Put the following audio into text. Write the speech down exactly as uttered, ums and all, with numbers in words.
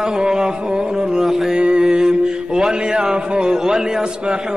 غفور رحيم. وليعفوا وليصفحوا.